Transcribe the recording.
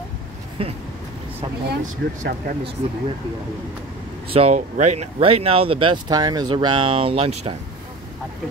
Sometimes it's good, sometimes it's good weather here. So right now the best time is around lunchtime. I think.